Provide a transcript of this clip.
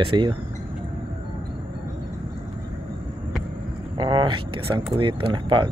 Sido. Ay, qué zancudito en la espalda.